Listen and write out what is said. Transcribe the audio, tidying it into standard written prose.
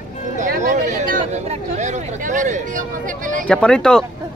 Chaparrito.